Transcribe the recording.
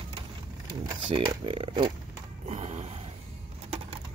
Let's see up here. Oh.